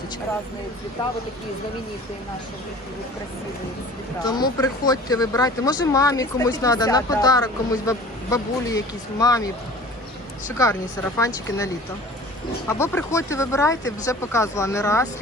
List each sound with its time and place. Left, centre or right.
1.0 s speech: centre
4.2 s speech: centre
11.4 s speech: centre